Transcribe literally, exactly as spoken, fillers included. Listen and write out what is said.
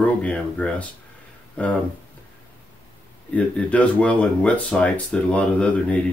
Grow gamagrass. Um, it, it does well in wet sites that a lot of the other native